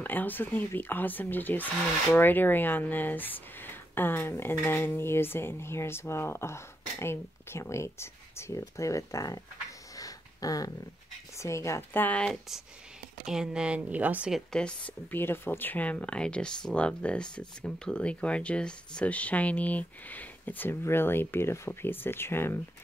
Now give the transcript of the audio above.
I also think it'd be awesome to do some embroidery on this, and then use it in here as well. Oh, I can't wait to play with that. So you got that. And then you also get this beautiful trim. I just love this. It's completely gorgeous. It's so shiny. It's a really beautiful piece of trim.